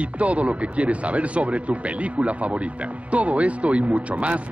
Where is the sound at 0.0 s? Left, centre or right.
Right.